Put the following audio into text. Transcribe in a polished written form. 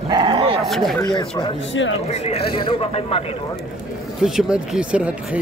اسمح لي اسمح لي. فاش ما كيسر هاد الخيل.